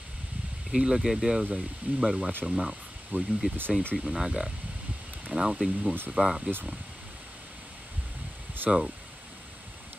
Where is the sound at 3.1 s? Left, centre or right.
Right.